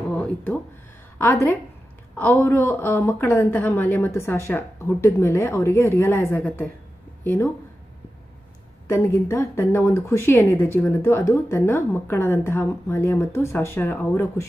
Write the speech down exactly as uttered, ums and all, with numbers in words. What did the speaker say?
ಇತ್ತು. ಆದರೆ ಅವರು ಮಕ್ಕಳಾದಂತಹ ಮಾಲ್ಯ ಮತ್ತು ಸಾಶಾ ಹುಟ್ಟಿದ ಮೇಲೆ ಅವರಿಗೆ ರಿಯಲೈಸ್ ಆಗತ್ತೆ, ಏನು, ತನಗಿಂತ ತನ್ನ ಒಂದು ಖುಷಿ ಏನಿದೆ ಜೀವನದ್ದು, ಅದು ತನ್ನ ಮಕ್ಕಳಾದಂತಹ ಮಾಲ್ಯ ಮತ್ತು ಸಾಶಾ ಅವರ ಖುಷಿ.